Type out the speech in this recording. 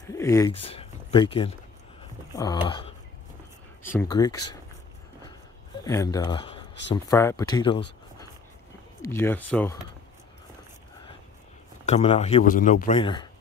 Eggs, bacon, some grits, and some fried potatoes. Yeah, so coming out here was a no-brainer.